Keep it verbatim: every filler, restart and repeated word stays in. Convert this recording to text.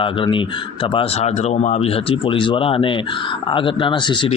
આગળની તપાસ હાથ ધરવામાં આવી હતી પોલીસ દ્વારા અને આ ઘટનાના સીસીટીવી.